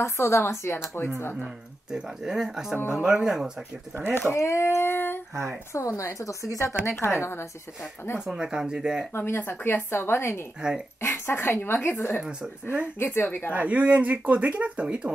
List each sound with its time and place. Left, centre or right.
0.0 s speech: left
1.0 s speech: left
1.9 s speech: centre
3.9 s speech: right
4.3 s speech: left
5.7 s speech: left
6.7 s speech: left
8.4 s speech: centre
9.1 s speech: left
10.6 s speech: centre
11.0 s speech: left
12.2 s speech: centre
12.8 s speech: left
13.6 s speech: right